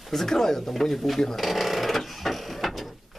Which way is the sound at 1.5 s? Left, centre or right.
Centre.